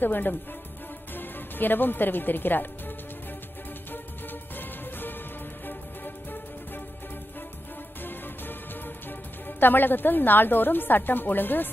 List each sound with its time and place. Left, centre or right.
0.0 s a woman's voice: left
3.9 s music: left
8.0 s music: left
9.5 s a woman's voice: left